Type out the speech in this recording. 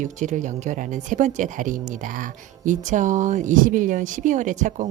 육지를 연결하는 세 번째 다리입니다. 2021년 12월에 착공.